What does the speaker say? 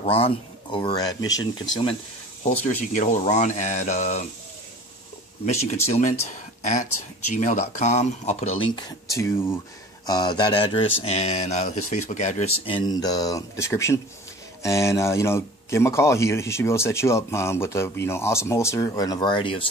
Ron over at Mission Concealment Holsters. You can get a hold of Ron at missionconcealment@gmail.com. I'll put a link to that address and his Facebook address in the description. And, you know, give him a call. He should be able to set you up with a, you know, awesome holster or in a variety of